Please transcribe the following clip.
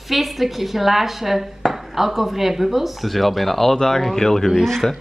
Feestelijk glaasje alcoholvrije bubbels. Het is hier al bijna alle dagen grill geweest, hè?